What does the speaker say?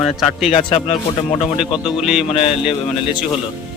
মানে চারটি গাছে আপনার মোটামুটি কতগুলি মানে লিচু হলো?